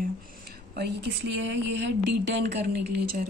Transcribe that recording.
और ये किस लिए है? ये है डिटेन करने के लिए चेहरे।